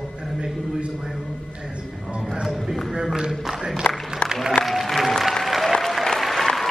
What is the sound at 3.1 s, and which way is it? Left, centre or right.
Speech, right.